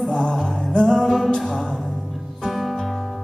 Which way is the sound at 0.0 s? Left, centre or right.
Centre.